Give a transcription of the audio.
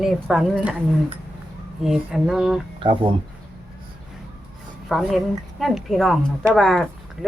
นี่ฝันอันอีกอันหนึง ครับผม ฝันเห็นนั่นพี่น้องนะแต่ว่า